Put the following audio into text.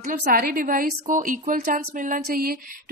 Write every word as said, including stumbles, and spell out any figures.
मतलब सारे डिवाइस को इक्वल चांस मिलना चाहिए।